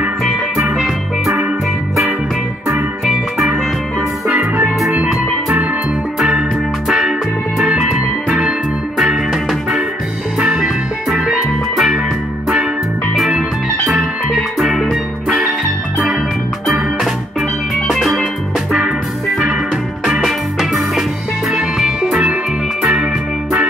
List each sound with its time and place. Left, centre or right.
0.7 s music: centre
4.3 s music: right
6.1 s music: centre
10.4 s music: centre
13.2 s music: centre
16.6 s music: centre
18.8 s music: centre